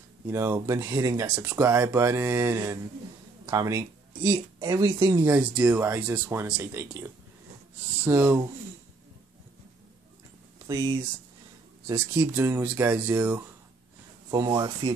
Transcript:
You know, been hitting that subscribe button and commenting. Everything you guys do, I just want to say thank you. So, please, just keep doing what you guys do for more future.